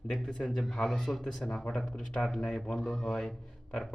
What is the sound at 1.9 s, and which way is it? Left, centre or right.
Speech, left.